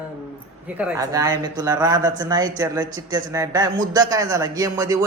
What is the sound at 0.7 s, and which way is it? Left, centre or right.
A man's voice, centre.